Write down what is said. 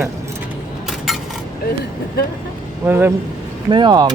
มันเลยไม่ออก